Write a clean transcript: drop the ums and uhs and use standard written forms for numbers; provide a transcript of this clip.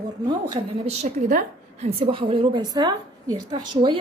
كورناه وخليناه بالشكل ده، هنسيبه حوالي ربع ساعة يرتاح شوية.